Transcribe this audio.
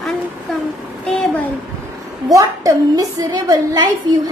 Uncomfortable. What a miserable life you